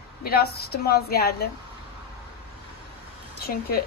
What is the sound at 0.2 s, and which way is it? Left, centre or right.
Speech, left.